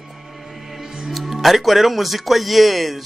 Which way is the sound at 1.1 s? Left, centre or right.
Centre.